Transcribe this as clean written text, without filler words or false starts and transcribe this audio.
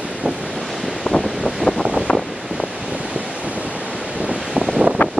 (no speech)